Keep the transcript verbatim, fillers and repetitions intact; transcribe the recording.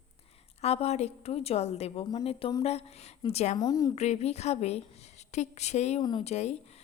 আবার একটু জল দেব। মানে তোমরা যেমন গ্রেভি খাবে ঠিক সেই অনুযায়ী।